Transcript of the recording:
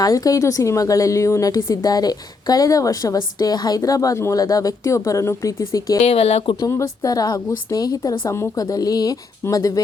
ನಾಲ್ಕೈದು ಸಿನಿಮಾಗಳಲ್ಲಿಯೂ ನಟಿಸಿದ್ದಾರೆ. ಕಳೆದ ವರ್ಷವಷ್ಟೇ ಹೈದರಾಬಾದ್ ಮೂಲದ ವ್ಯಕ್ತಿಯೊಬ್ಬರನ್ನು ಪ್ರೀತಿಸಿ ಕೇವಲ ಕುಟುಂಬಸ್ಥರ ಹಾಗೂ ಸ್ನೇಹಿತರ ಸಮ್ಮುಖದಲ್ಲಿ ಮದುವೆ.